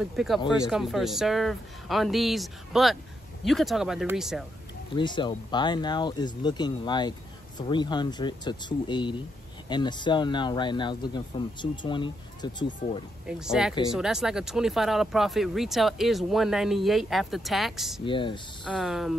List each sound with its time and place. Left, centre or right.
0.0 s speech: centre
4.9 s speech: centre
13.3 s speech: centre
18.0 s speech: centre
18.6 s speech: centre